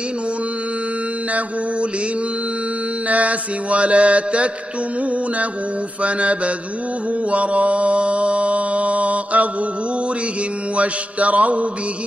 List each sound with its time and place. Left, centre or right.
3.1 s mantra: right
6.0 s mantra: right
10.8 s mantra: right